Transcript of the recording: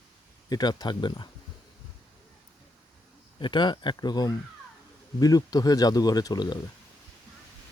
এটা আর থাকবে না, এটা একরকম বিলুপ্ত হয়ে জাদুঘরে চলে যাবে।